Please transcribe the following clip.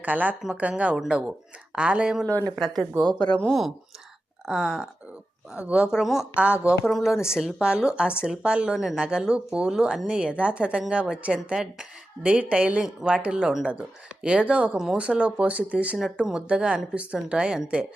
కళాత్మకంగా ఉండవు. ఆలయంలోని ప్రతి గోపురము, ఆ గోపురంలోని శిల్పాలు, ఆ శిల్పాల్లోని నగలు, పూలు అన్నీ యథాతథంగా వచ్చేంత డీటైలింగ్ వాటిల్లో ఉండదు. ఏదో ఒక మూసలో పోసి తీసినట్టు ముద్దగా అనిపిస్తుంటాయి అంతే.